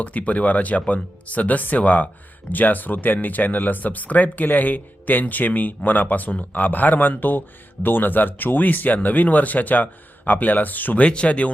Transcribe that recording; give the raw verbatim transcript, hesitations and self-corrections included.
भक्ती परिवाराचे आपण सदस्य व्हा. ज्या श्रोत्यांनी चॅनलला सबस्क्राईब केले आहे त्यांचे मी मनापासून आभार मानतो. दोन हजार चोवीस या नवीन वर्षाच्या आपल्याला शुभेच्छा देऊन.